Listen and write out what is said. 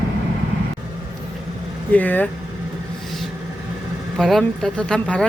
예, 따뜻한 바람.